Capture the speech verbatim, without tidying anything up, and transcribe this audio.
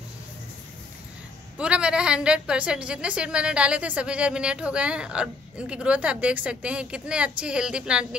पूरा मेरा hundred percent जितने सीड मैंने डाले थे सभी जर्मिनेट हो गए हैं और इनकी ग्रोथ आप देख सकते हैं कितने अच्छे हेल्दी प्लांट।